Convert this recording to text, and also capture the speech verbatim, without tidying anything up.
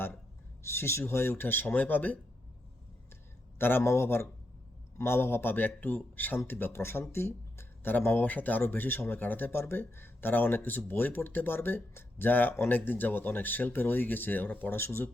শিশু হয়ে ওঠার সময় পাবে। তারা মা বাবার মা বাবা পাবে একটু শান্তি বা প্রশান্তি। তারা মা বাবার সাথে আরও বেশি সময় কাটাতে পারবে। তারা অনেক কিছু বই পড়তে পারবে, যা অনেক দিন যাবৎ অনেক শেলফে রয়ে গেছে, ওরা পড়ার সুযোগ।